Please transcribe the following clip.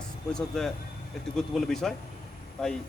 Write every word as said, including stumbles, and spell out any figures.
পরিচর্যা একটি গুরুত্বপূর্ণ বিষয়। তাই।